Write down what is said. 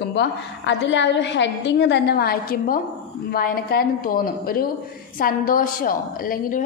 അതിൽ ആ ഒരു ഹെഡിങ് തന്നെ വായിക്കുമ്പോൾ വായനക്കാരന് തോന്നും ഒരു സന്തോഷമോ അല്ലെങ്കിൽ.